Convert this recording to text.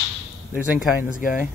There's Zenkai in this guy.